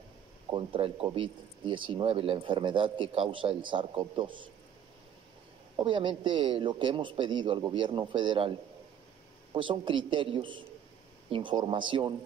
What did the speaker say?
Contra el COVID-19, la enfermedad que causa el SARS-CoV-2. Obviamente lo que hemos pedido al gobierno federal pues son criterios, información.